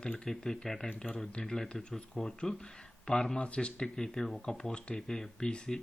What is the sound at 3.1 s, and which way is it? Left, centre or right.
Speech, left.